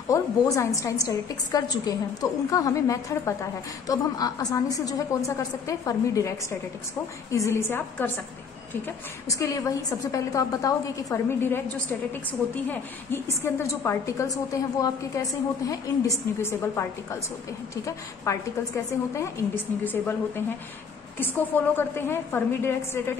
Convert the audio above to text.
और Bose Einstein statistics कर चुके हैं, तो उनका हमें मेथड पता है। तो अब हम आसानी से जो है कौन सा कर सकते हैं, Fermi Dirac statistics को इजीली से आप कर सकते हैं, ठीक है। उसके लिए वही सबसे पहले तो आप बताओगे कि फर्मी डिरैक जो स्टैटिस्टिक्स होती है ये इसके अंदर जो पार्टिकल्स होते हैं वो आपके कैसे होते हैं, इनडिस्टिंग्विशेबल पार्टिकल्स होते हैं, ठीक है। पार्टिकल्स कैसे होते हैं, इनडिस्टिंग्विशेबल होते हैं। किसको फॉलो करते हैं, Fermi Dirac statistics.